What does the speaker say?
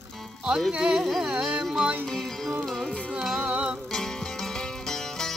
Annem ay kızım.